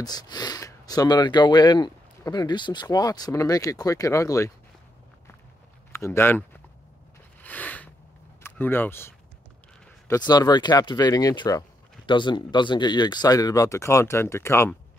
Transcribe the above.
So I'm going to go in, I'm going to do some squats. I'm going to make it quick and ugly. And then, who knows? That's not a very captivating intro. It doesn't get you excited about the content to come.